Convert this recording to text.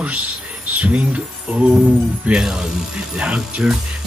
Swing open, louder.